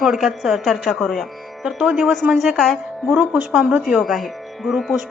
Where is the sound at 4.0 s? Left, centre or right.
Centre.